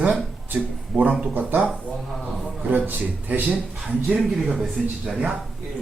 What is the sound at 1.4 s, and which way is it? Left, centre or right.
Speech, right.